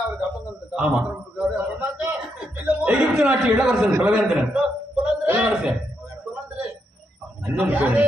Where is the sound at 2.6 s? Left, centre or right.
Centre.